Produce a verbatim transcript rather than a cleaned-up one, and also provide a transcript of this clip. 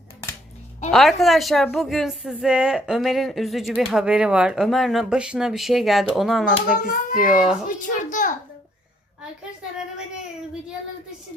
Arkadaşlar, bugün size Ömer'in üzücü bir haberi var. Ömer başına bir şey geldi, onu anlatmak istiyor. Uçurdu. Arkadaşlar, hani beni videoları dışında.